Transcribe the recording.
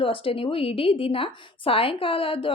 ಅಷ್ಟೇ, ನೀವು ಇಡೀ ದಿನ ಸಾಯಂಕಾಲದ.